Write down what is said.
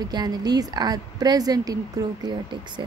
Organelles are present in prokaryotic cell.